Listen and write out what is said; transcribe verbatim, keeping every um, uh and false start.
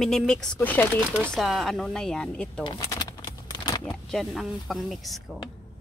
Minimix ko siya dito sa ano na yan, ito. Yeah, dyan ang pang-mix ko.